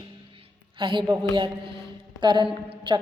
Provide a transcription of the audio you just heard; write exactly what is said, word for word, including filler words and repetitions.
आहे बघूयात. कारण.